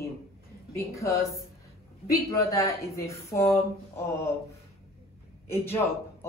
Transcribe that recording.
Because Big Brother is a form of a job.